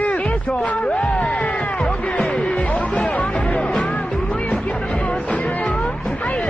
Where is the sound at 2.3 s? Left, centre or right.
Left.